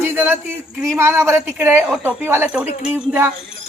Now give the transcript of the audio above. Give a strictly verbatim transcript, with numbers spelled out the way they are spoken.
जरा ती क्रीम आणा बरं तिकडे. ओ टोपीवाला, तेवढी क्रीम द्या.